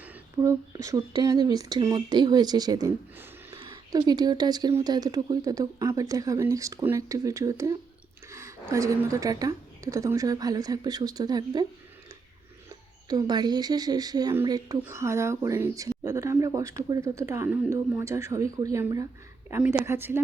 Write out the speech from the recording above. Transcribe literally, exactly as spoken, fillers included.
পুরো শ্যুটটাই আমাদের বৃষ্টির মধ্যেই হয়েছে সেদিন। তো ভিডিওটা আজকের মতো এতটুকুই। তত আবার দেখা হবে নেক্সট কোনো একটি ভিডিওতে। তো আজকের মতো টাটা। তো ততক্ষণ সবাই ভালো থাকবে, সুস্থ থাকবে। তো বাড়ি এসে শেষে আমরা একটু খাওয়া দাওয়া করে নিচ্ছি। যতটা আমরা কষ্ট করি ততটা আনন্দ মজা সবই করি আমরা। আমি দেখাচ্ছিলাম।